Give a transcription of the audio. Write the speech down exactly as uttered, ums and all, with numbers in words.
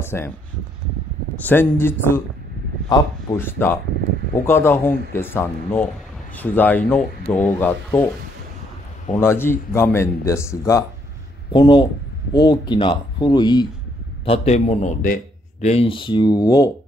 せん。先日アップした岡田本家さんの取材の動画と同じ画面ですが、この大きな古い建物で練習を。